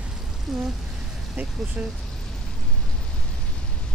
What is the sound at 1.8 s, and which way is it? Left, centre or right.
Speech, right.